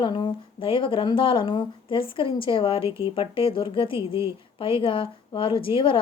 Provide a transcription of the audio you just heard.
దైవగ్రంథాలను తిరస్కరించేవారికి పట్టే దుర్గతి ఇది. పైగా వారు.